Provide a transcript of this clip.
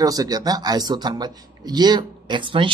उसे कहते हैं आइसोथर्मल। ये एक्सपेंशन।